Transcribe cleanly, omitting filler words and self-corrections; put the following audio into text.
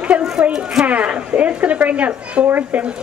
Complete pass. It's going to bring up 4th and